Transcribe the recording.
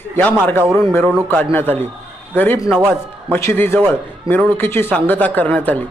या मार्गावरून मिरवणूक काढण्यात आली. गरीब नवाज मशिदीजवळ मिरवणुकीची सांगता करण्यात आली.